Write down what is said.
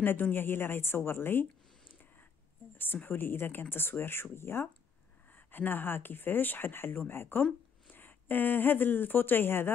هنا دنيا هي اللي راهي تصور لي، سمحوا لي إذا كان تصوير شوية. هنا ها كيفاش حنحلو معاكم. هذا ال fauteuil هذا.